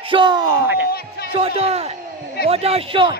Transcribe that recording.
Shot, shot, what a shot!